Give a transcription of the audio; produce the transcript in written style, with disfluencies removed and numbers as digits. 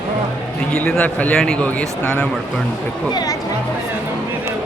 ಈಗ ಇಲ್ಲಿಂದ ಕಲ್ಯಾಣಿಗೆ ಹೋಗಿ ಸ್ನಾನ ಮಾಡ್ಕೊಳ್ಬೇಕು.